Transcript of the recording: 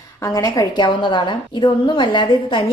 അങ്ങനെ കഴിക്കാവുന്നതാണ്. ഇതൊന്നുമല്ലാതെ ഇത് തനിയെ